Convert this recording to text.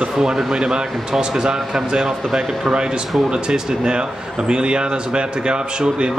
The 400 metre mark, and Tosca's Art comes out off the back of Courageous Call to test it now. Emiliana's about to go up shortly and